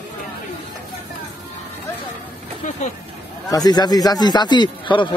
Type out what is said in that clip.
চাচি চাচি চাচি চাচি সরো।